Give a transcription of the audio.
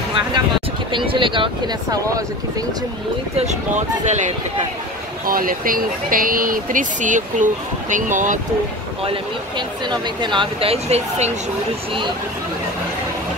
Larga a mão. O que tem de legal aqui nessa loja, que vende muitas motos elétricas. Olha, tem triciclo, tem moto. Olha, 1.599, 10 vezes sem juros de.